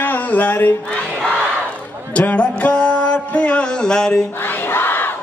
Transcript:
अल्लारे, डाँडा काट्ने अल्लारे।